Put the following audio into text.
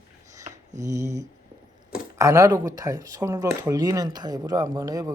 이 아날로그 타입, 손으로 돌리는 타입으로 한번 해보겠습니다.